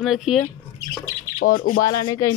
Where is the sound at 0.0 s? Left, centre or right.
Centre.